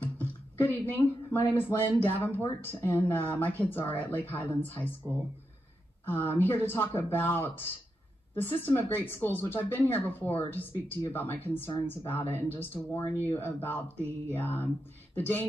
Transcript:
Good evening. My name is Lynn Davenport, and my kids are at Lake Highlands High School. I'm here to talk about the system of great schools, which I've been here before to speak to you about my concerns about it and just to warn you about the danger.